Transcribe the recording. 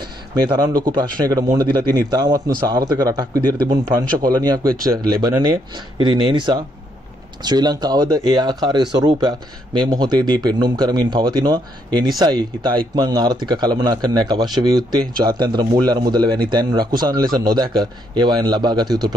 මේ තරම් ලොකු ප්‍රශ්නයකට මුහුණ දීලා තියෙන ඉතාමත්ම සාර්ථක රටක් විදිහට තිබුණු ප්‍රංශ කොලනියක් වෙච්ච ලෙබනනය. ඉතින් ඒ නිසා ශ්‍රී ලංකාවද ඒ ආකාරයේ ස්වරූපයක් මේ මොහොතේදී පෙන්නුම් කරමින් පවතිනවා. ඒ නිසායි ඉතා ඉක්මන් ආර්ථික කළමනාකරණයක් අවශ්‍ය විය යුත්තේ. ජාත්‍යන්තර මූල්‍ය අරමුදල වැනි තැන් රකුසන් ලෙස නොදැක ඒවායින් ලබාගත යුතු.